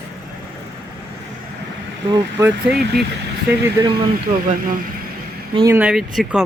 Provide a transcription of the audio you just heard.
По цей бік все відремонтовано. Мені навіть цікаво.